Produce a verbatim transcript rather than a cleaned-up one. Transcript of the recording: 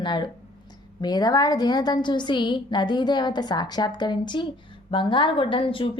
అన్నాడు. బీదవాడి దీనతను చూసి నదీదేవత సాక్షాత్కరించి బంగారు గుడ్డలను చూపి.